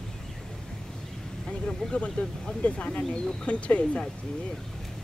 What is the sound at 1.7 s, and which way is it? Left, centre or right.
Speech, left.